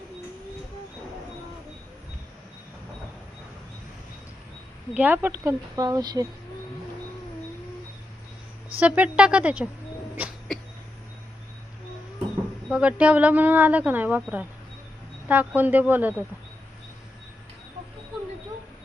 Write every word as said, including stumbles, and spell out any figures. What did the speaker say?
घ्या पटकन पावशे. सफेद टाका त्याच्या. बघा, ठेवलं म्हणून आलं का नाही वापरायला? टाकून दे बोलत होता.